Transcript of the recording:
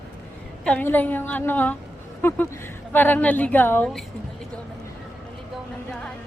Kami lang yung ano, parang naligaw. Naligaw ng daan.